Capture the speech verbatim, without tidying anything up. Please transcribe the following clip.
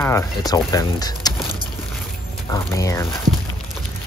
Ah, it's opened. Oh man.